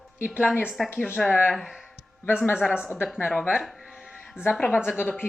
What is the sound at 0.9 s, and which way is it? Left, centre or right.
Speech, left.